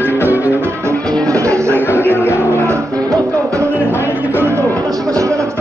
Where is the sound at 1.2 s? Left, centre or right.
Right.